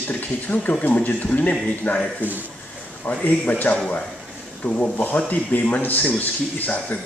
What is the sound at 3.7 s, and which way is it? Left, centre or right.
A man's voice, left.